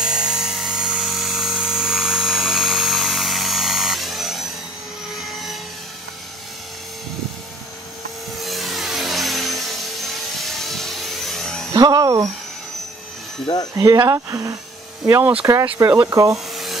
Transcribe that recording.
Oh! See that? Yeah. We almost crashed, but it looked cool.